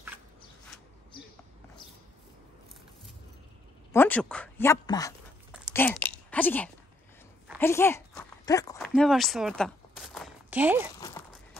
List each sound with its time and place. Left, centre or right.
3.9 s speech: centre
5.5 s a sound: centre
11.0 s walk: centre